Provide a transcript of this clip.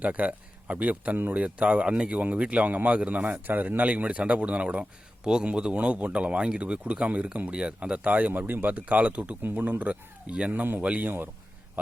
அப்படியே தன்னுடைய அன்னைக்கு அவங்க வீட்டில் அவங்க அம்மாவுக்கு இருந்தானா, 2 நாளைக்கு முன்னாடி சண்டை போட்டுந்தானா கூட போகும்போது உணவு பொட்டலம் வாங்கிட்டு போய் கொடுக்காம இருக்க முடியாது. அந்த தாயை மறுபடியும் பார்த்து காலை தொட்டு கும்பிடணுன்ற எண்ணமும் வலியும் வரும்.